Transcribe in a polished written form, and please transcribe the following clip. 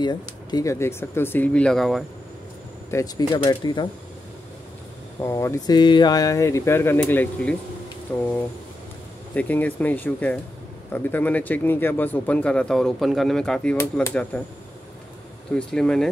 है, ठीक है, देख सकते हो सील भी लगा हुआ है। तो HP का बैटरी था और इसे आया है रिपेयर करने के लिए एक्चुअली। तो देखेंगे इसमें इशू क्या है। अभी तक मैंने चेक नहीं किया, बस ओपन कर रहा था और ओपन करने में काफ़ी वक्त लग जाता है, तो इसलिए मैंने।